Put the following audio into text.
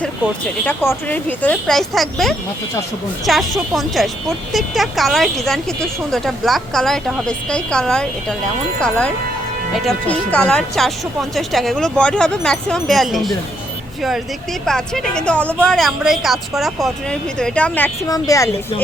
Corset, এটা কটনের ভিতরে, প্রাইস থাকবে মাত্র 450। 450। প্রত্যেকটা কালার ডিজাইন কিন্তু সুন্দর। এটা ব্ল্যাক কালার, এটা হবে স্কাই কালার, এটা লেমন কালার, এটা পিঙ্ক কালার, 450 টাকা। এগুলো বডি হবে ম্যাক্সিমাম 42। শিওর, দেখতেই পাচ্ছেন, এটা কিন্তু all over embroidery কাজ করা কটনের ভিতরে, এটা ম্যাক্সিমাম 42।